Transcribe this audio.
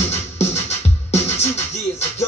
2 years ago.